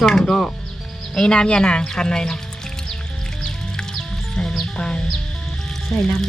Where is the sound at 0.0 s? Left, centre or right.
Centre.